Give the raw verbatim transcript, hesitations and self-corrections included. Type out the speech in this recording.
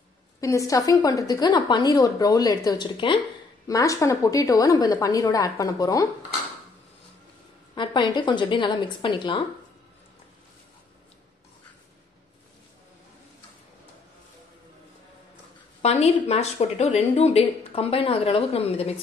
இந்த ஸ்டஃபிங் பண்ணுறதுக்கு நான் பன்னீர் ஒரு பவுலில் எடுத்து வச்சுருக்கேன். மேஷ் பண்ண பொட்டேட்டோவை நம்ம இந்த பன்னீரோட ஆட் பண்ண போகிறோம். ஆட் பண்ணிவிட்டு கொஞ்சம் அப்படியே நல்லா மிக்ஸ் பண்ணிக்கலாம். பன்னீர் மேஷ் பொட்டேட்டோ ரெண்டும் அப்படியே கம்பைன் ஆகிற அளவுக்கு நம்ம இதை மிக்ஸ்.